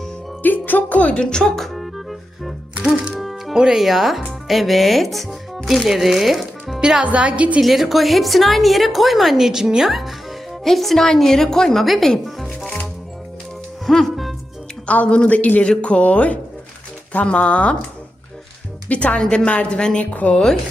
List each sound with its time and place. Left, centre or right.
0.4 s music: left
1.1 s music: centre
3.5 s speech: centre
7.0 s speech: right
7.6 s a woman's voice: centre
12.5 s music: centre
13.8 s music: centre
14.8 s a man's voice: left
15.6 s a man's voice: left
18.9 s a man's voice: left; by 20.6 s centre